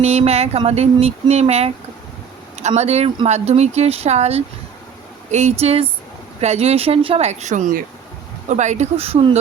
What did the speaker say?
Name এক, আমাদের nickname এক, আমাদের মাধ্যমিকের সাল, এইচএস, গ্র্যাজুয়েশন সব একসঙ্গে। ওর বাড়িটা খুব সুন্দর।